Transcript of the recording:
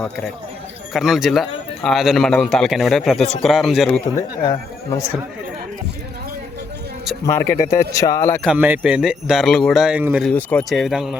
Okay right. Kurnool జిల్లా ఆదోని మండలం తాలకాని ప్రతి శుక్రవారం జరుగుతుంది. నమస్కారం. మార్కెట్ అయితే చాలా కమ్మి అయిపోయింది. ధరలు కూడా ఇంక మీరు చూసుకోవచ్చు ఏ విధంగా.